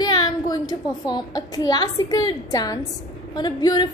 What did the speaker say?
Today I am going to perform a classical dance on a beautiful